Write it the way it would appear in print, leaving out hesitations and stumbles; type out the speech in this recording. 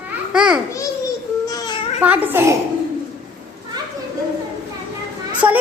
ஆ, பாட்டு சொல்லு. சொல்லி.